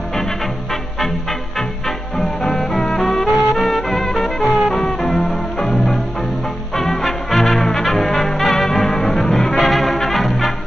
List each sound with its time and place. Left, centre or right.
2.1 s music: centre